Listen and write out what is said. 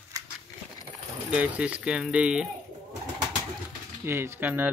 Guys इसके अंडे ये इसका नर।